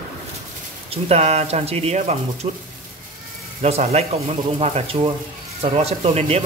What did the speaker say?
Chúng ta trang trí đĩa bằng một chút rau xà lách cộng với một bông hoa cà chua. Sau đó xếp tôm lên đĩa.